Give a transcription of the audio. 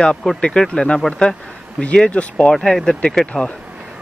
आपको टिकट लेना पड़ता है। ये जो स्पॉट है इधर टिकट।